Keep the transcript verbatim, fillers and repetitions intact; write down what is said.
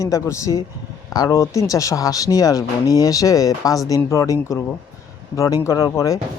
চিন্তা করছি আরও তিন চারশো হাঁস নিয়ে আসবো, নিয়ে এসে পাঁচ দিন ব্রডিং করব। ব্রডিং করার পরে।